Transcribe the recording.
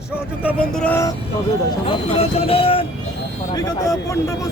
সহযোদ্ধা বন্ধুরা, আপনারা জানেন বিগত 15 বছর।